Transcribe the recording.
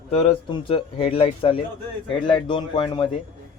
तरच तुमचं हेडलाईट चालेल. हेडलाईट दोन पॉईंटमध्ये.